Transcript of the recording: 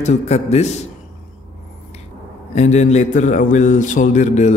To cut this, and then later I will solder the